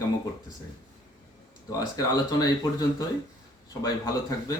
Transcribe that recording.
ইনকামও করতেছে। তো আজকের আলোচনা এই পর্যন্তই। সবাই ভালো থাকবেন।